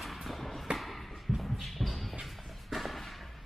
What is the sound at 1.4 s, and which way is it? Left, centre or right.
Music, centre.